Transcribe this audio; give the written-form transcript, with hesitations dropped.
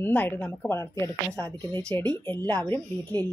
നന്നായിട്ട് നമുക്ക് വളർത്തിയെടുക്കാൻ സാധിക്കുന്ന ഈ ചെടി എല്ലാവരും വീട്ടിൽ.